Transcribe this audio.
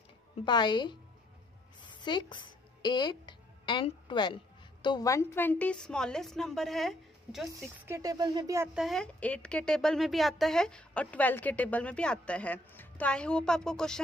by 6, 8 and 12। तो 120 smallest number है जो 6 के टेबल में भी आता है, 8 के टेबल में भी आता है और 12 के टेबल में भी आता है। तो I hope आपको क्वेश्चन।